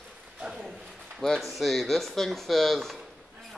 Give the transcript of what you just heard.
Okay. Let's see, this thing says.